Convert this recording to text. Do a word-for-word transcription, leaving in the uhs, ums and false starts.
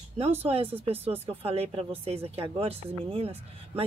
Não só essas pessoas que eu falei pra vocês aqui agora, essas meninas, mas